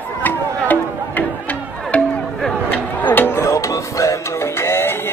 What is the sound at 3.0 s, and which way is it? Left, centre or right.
Music, left.